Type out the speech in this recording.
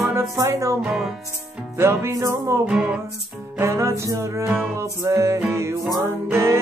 Wanna fight no more, there'll be no more war, and our children will play one day.